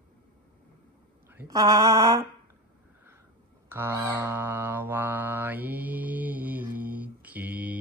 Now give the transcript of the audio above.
あれ？かわいい。